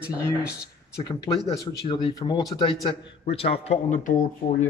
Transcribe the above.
Used to complete this, which you'll need from Autodata, which I've put on the board for you.